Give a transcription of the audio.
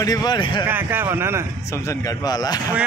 कहाँ कहाँ भन न? शमशान घाटमा होला।